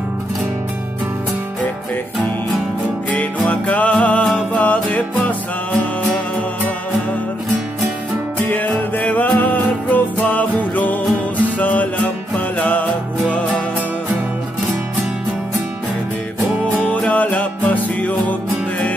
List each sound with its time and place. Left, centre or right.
3.1 s music: left
8.4 s music: left
16.7 s music: left